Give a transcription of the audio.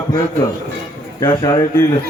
प्रयत्न या शाळेतील.